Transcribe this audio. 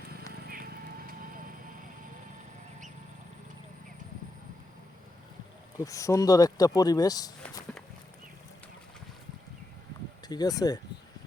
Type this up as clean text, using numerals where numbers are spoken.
খুব সুন্দর একটা পরিবেশ, ঠিক আছে।